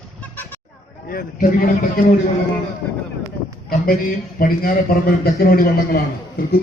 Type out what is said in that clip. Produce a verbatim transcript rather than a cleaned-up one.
ക്ഷമിക്കണം, തെക്കനോടി വള്ളമാണ്. കമ്പനിയും പടിഞ്ഞാറെ പറമ്പിലും തെക്കനോടി വള്ളങ്ങളാണ്. തൃക്കു.